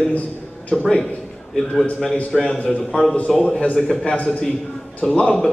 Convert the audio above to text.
To break into its many strands. There's a part of the soul that has the capacity to love, but